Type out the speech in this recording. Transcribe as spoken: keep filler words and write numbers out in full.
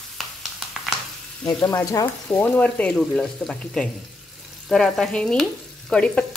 नाही तर माझ्या फोनवर तेल उडलं असतं, बाकी काही नाही. तर आता हे मी कढीपत्ता.